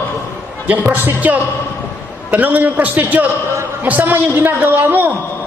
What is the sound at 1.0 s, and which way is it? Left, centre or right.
A man's voice, right.